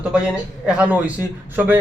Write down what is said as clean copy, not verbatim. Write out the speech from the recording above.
ভাই এখানো হইছি সবে।